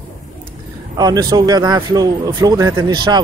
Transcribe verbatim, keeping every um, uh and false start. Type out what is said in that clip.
Ja, nu såg vi att den här flo floden heter Nišava.